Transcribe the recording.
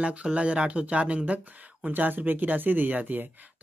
1,16,804 rank तक 49 रुपये की राशि दी जाती है।